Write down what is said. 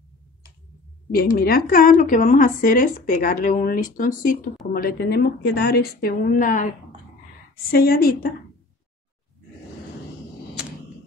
Bien, mira acá lo que vamos a hacer es pegarle un listoncito. Como le tenemos que dar una selladita.